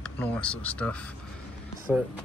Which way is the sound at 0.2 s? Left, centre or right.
Centre.